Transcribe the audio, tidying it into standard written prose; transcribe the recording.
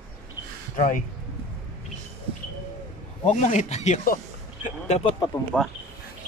Dry. Huwag mong itayo. Dapat patumba.